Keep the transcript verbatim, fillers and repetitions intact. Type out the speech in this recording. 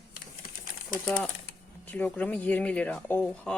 Bu da kilogramı yirmi lira. Oha.